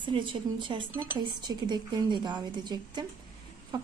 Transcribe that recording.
Reçelimin içerisine kayısı çekirdeklerini de ilave edecektim.